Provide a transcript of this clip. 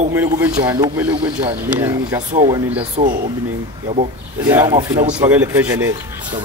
Kumele kube njani, lokhu kumele kube njani, mina ngidla so, wena udla so, mina yabo. Bese na ungafuna ukuthi fakele pressure leyo.